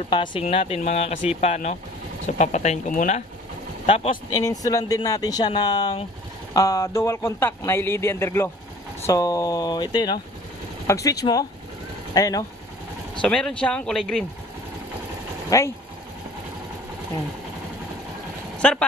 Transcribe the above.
Passing natin mga kasipa, no? So papatayin ko muna. Tapos ininstallan din natin siya ng dual contact na LED underglow. So ito yun, no? Pag switch mo, ayun, no? So meron siyang kulay green. Okay. Sir,